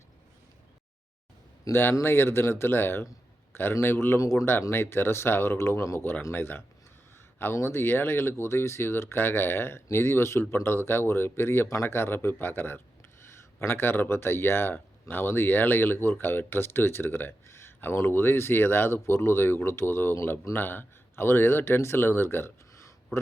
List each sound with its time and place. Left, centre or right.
1.7 s speech: left
4.2 s speech: left
4.7 s speech: left